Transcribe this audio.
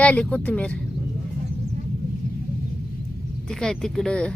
आली कोथिंबीर. ती काय तिकडं.